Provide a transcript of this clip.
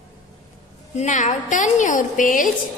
Now turn your page.